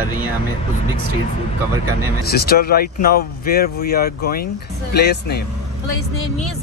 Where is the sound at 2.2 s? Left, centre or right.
Left.